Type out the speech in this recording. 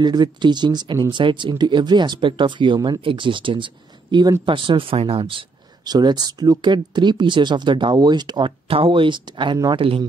With teachings and insights into every aspect of human existence, even personal finance. So let's look at three pieces of the Daoist or Taoist. I am not a